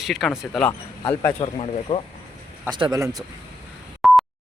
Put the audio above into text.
Sheet ಕಾಣಿಸ್ತೈತಲ್ಲ, ಅಲ್ಲಿ patch work ಮಾಡಬೇಕು ಅಷ್ಟೇ ಬ್ಯಾಲೆನ್ಸು.